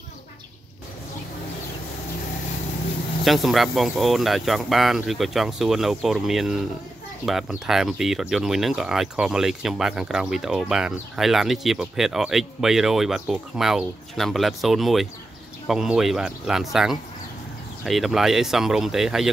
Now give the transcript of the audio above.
ចឹងសម្រាប់បងប្អូនដែលចង់បានឬក៏ចង់សួរនៅព័ត៌មានបាទបន្ថែមពីរថយន្តមួយហ្នឹងក៏អាច call មកលេខខ្ញុំបាទខាងក្រោមវីដេអូបានហើយឡាននេះជាប្រភេទ RX 300បាទពណ៌ខ្មៅឆ្នាំផលិត01ប៉ុង1បាទឡានសាំងហើយតម្លៃអីសមរម្យទេហើយ។